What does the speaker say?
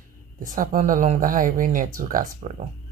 This happened along the highway near to Gasparillo.